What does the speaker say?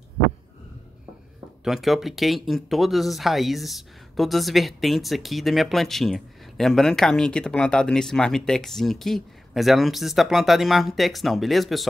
Então aqui eu apliquei em todas as raízes, todas as vertentes aqui da minha plantinha. Lembrando que a minha aqui tá plantada nesse marmitexzinho aqui, mas ela não precisa estar plantada em marmitex não, beleza, pessoal?